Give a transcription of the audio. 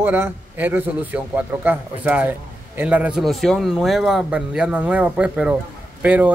Ahora es resolución 4K. O sea, en la resolución nueva, bueno, ya no nueva pues, pero